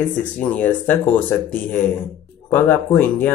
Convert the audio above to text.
16 years तक हो सकती है। पग आपको इंडिया।